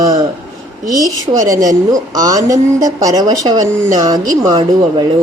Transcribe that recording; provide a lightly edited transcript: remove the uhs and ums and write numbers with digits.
ಈಶ್ವರನನ್ನು ಆನಂದ ಪರವಶವನ್ನಾಗಿ ಮಾಡುವವಳು.